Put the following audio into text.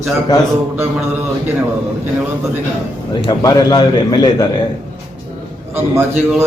ಚಾ ಕುಡಿದ್ರು, ಊಟ ಮಾಡಿದ್ರೆ ಅದಕ್ಕೇನು ಹೇಳೋದು? ಅದಕ್ಕೇನು ಹೇಳುವಂಥದ್ದೇನಿಲ್ಲ. ಹೆಬ್ಬಾರೆಲ್ಲ ಇವರು MLA ಇದ್ದಾರೆ. ಅದು ಮಾಜಿಗಳು.